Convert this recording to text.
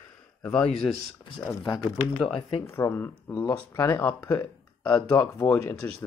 If I use this, is it a Vagabundo, I think, from Lost Planet, I'll put a Dark Voyage into the